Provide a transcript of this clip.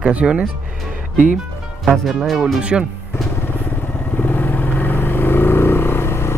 Y hacer la devolución.